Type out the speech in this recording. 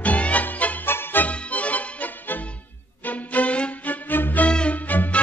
(no speech)